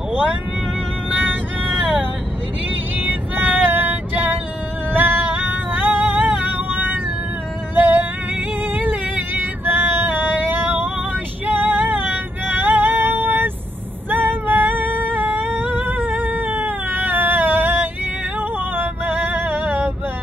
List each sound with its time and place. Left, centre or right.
1.1 s vehicle: right
3.0 s female singing: right
4.9 s music: right
6.3 s music: right
6.7 s music: right
7.7 s humming: right
8.7 s a sound: right
11.4 s female singing: right
14.1 s humming: right
15.6 s cat: right
18.8 s music: right